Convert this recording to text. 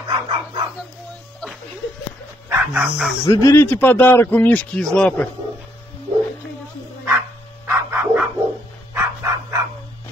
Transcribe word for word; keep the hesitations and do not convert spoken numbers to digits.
Заберите подарок у Мишки из лапы.